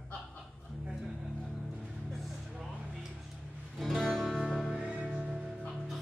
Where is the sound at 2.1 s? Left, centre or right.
Centre.